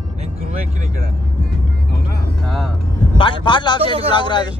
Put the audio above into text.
నేను కురువ ఎక్కిన ఇక్కడ. అవునా? పాటలు ఆఫ్ చేయండి, బ్లాగ్ రాదు.